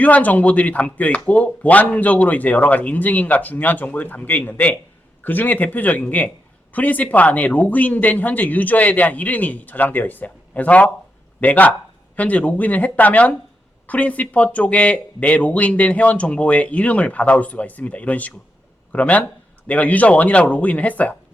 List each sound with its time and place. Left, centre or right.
0.0 s a man's voice: centre